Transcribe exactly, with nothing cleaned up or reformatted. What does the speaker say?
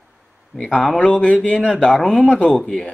මේ කාම ලෝකයේ තියෙන දරුණුම ශෝකය.